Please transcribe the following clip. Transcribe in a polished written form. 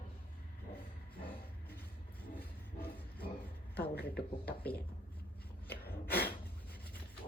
Powder ഇട്ട് കുട്ടപ്പിയ.